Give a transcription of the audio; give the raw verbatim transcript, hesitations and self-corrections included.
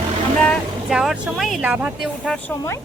আমরা যাওয়ার সময়, লাভাতে ওঠার সময়।